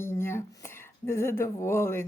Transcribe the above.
Незадоволення.